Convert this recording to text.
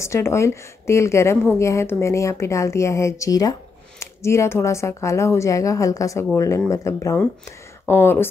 Mustard oil. तेल गरम हो गया है तो मैंने यहाँ पे डाल दिया है जीरा। जीरा थोड़ा सा काला हो जाएगा, हल्का सा गोल्डन मतलब ब्राउन। और उस